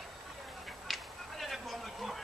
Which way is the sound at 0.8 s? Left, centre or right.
Centre.